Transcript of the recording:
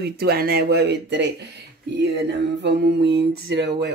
Two anaa ɛbɔ we three. Yoo, na memfa mumu yi nkyerɛ wɔ.